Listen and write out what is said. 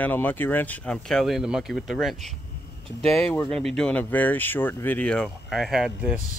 Channel Monkeewrench. I'm Kelly, the monkey with the wrench. Today we're going to be doing a very short video. I had this